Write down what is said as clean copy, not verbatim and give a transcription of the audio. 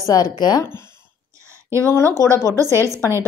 இருக்குது. இவங்களும் கூட போட்டு சேல்ஸ் பண்ணிட்டு.